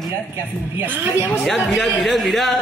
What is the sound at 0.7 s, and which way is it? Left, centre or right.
Speech, right.